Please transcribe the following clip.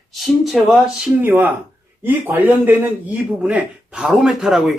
신체와 심리와 이 관련되는 이 부분에 바로메타라고.